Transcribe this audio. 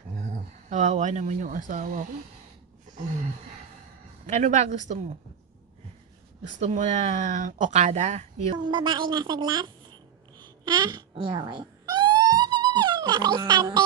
Kawawa naman yung asawa ko. Ano ba gusto mo? Gusto mo ng okada? Yung babae nasa glass? Ha? Ayoko. Nasa istante.